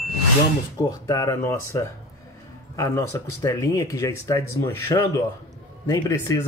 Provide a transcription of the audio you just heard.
Vamos cortar a nossa costelinha que já está desmanchando, ó. Nem precisa.